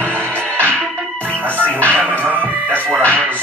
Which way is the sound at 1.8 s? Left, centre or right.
Left.